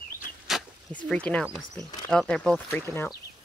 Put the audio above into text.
He's freaking out, must be. Oh, they're both freaking out.